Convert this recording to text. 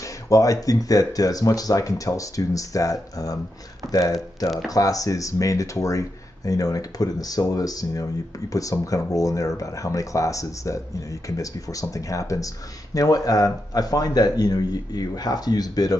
Well, I think that as much as I can tell students that class is mandatory, and I can put it in the syllabus, you put some kind of rule in there about how many classes that you can miss before something happens. You know what? I find that you have to use a bit of